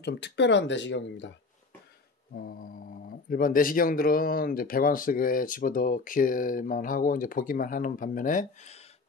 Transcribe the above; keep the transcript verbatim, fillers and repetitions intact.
좀 특별한 내시경입니다. 어, 일반 내시경들은 이제 배관 속에 집어넣기만 하고 이제 보기만 하는 반면에.